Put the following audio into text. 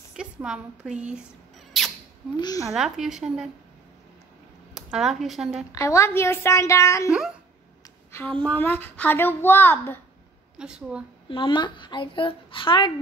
Kiss Mama, please. I love you, Shandan. I love you, Shandan. I love you, Shandan. Hi, Mama. How to wub. Mama, how to hard.